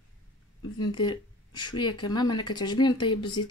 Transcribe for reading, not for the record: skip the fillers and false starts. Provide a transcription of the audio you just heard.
ندير شوية كمام، أنا كتعجبني نطيب بالزيت.